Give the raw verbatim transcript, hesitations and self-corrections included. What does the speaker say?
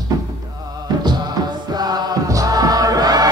Rastafari.